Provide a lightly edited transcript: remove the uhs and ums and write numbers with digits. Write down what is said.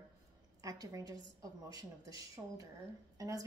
Active ranges of motion of the shoulder. And as